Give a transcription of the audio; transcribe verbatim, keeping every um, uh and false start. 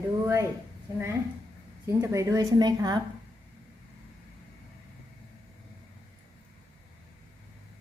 ด้วยใช่ไหม ชิ้นจะไปด้วยใช่ไหมครับ